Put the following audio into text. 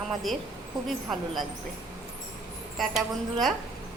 আমাদের খুবই ভালো লাগবে। টাটা বন্ধুরা।